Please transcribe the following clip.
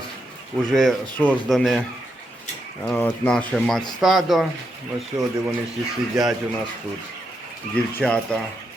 Уже создане от наше матстадо. Ось сюди вони всі сидять у нас тут, дівчата.